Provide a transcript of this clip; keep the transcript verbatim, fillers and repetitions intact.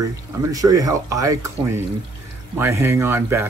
I'm gonna show you how I clean my hang-on back.